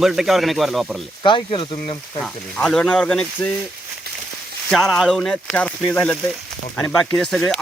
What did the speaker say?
100% organic वापरले. काय केलं तुम्ही नेमकं, काय केलं? आलोना ऑर्गॅनिकचे चार आळवण्यात चार स्प्रे झाले ते आणि बाकीचे सगळे.